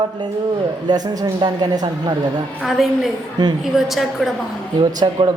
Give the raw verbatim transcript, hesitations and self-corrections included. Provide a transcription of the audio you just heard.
రావట్లేదు లెసన్స్ వినడానికి అనేసి అంటున్నారు కదా. అదేం లేదు, ఇవి వచ్చాక కూడా బాగుంది. ఇవి వచ్చాక కూడా.